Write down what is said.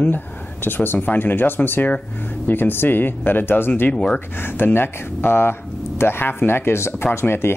Just with some fine-tuned adjustments here, you can see that it does indeed work. The neck, the half neck is approximately at the